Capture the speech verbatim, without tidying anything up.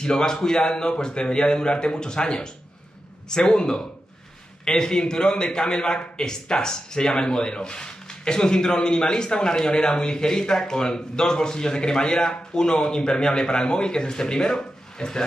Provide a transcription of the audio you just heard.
Si lo vas cuidando, pues debería de durarte muchos años. Segundo, el cinturón de CamelBak Stash se llama el modelo. Es un cinturón minimalista, una riñonera muy ligerita, con dos bolsillos de cremallera, uno impermeable para el móvil, que es este primero, este de